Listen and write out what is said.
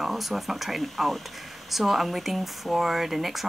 So I've not tried it out. So I'm waiting for the next round.